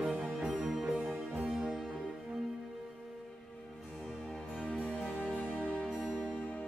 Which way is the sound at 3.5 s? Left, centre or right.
Centre.